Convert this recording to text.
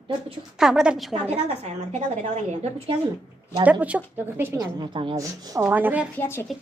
4,5. Tamam, burada 4,5 yani. Tamam, pedal da sayalım hadi. Pedal da bedavadan gidelim. 4,5 yazdın mı? Yazdım. 4,5. 45 bin yazdım. Ha, tamam yazdım. Oha ne. Buraya fiyat çektik.